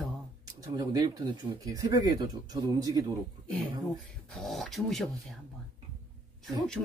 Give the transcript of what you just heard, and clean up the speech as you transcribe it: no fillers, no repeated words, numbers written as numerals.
잠 자고 내일부터는 좀 이렇게 새벽에도 저도 움직이도록 그렇게 하고 예, 그리고 푹 주무셔 보세요 한번. 쭉.